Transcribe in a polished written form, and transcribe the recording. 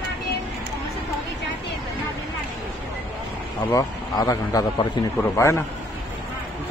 अब आधा घन्टा त पर्खिने कुरो भएन।